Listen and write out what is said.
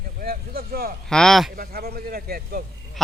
হ্যাঁ।